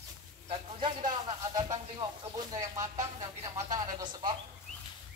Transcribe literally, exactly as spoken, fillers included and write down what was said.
Dan kemudian kita nak datang tengok kebun yang matang dan tidak matang ada dua sebab.